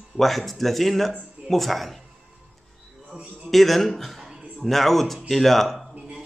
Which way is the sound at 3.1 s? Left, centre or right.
Right.